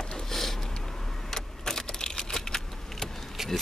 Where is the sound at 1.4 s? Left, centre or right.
Left.